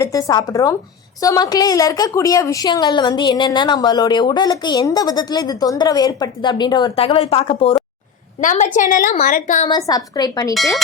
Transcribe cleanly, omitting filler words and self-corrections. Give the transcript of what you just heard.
எடுத்து சாப்பிட்றோம். ஸோ மக்களே, இதில் இருக்கக்கூடிய விஷயங்கள்ல வந்து என்னென்ன, நம்மளுடைய உடலுக்கு எந்த விதத்தில் இது தொந்தரவு ஏற்படுத்துது அப்படின்ற ஒரு தகவல் பார்க்க போகிறோம். நம்ம சேனலை மறக்காமல் சப்ஸ்கிரைப் பண்ணிவிட்டு.